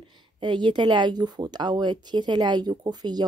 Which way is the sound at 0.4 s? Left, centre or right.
Right.